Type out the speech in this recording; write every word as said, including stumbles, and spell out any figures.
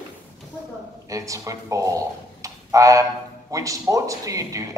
Football. It's football. Um, which sports do you do?